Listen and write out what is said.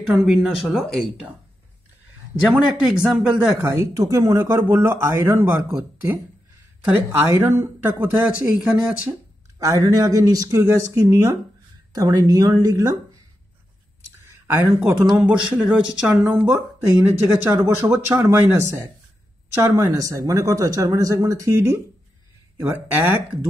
Electron বিন্যাস হলো এইটা। যেমন একটা এক্সাম্পল দেখাই, তোকে মনে কর বললো আয়রন বার করতে, তাহলে আয়রনটা কোথায় আছে? এইখানে আছে। আয়রনে আগে নিষ্ক্রিয় গ্যাস কি? নিয়ন, তার মানে নিয়ন লিখলাম। আয়রন কত নম্বর সেলে রয়েছে? 4 নম্বর, তাই এনের জায়গায় 4 বসাবো। 4 মাইনাস 1, 4 মাইনাস 1 মানে কত হয়? 4 মাইনাস 1 মানে 3d। এবার 1 2।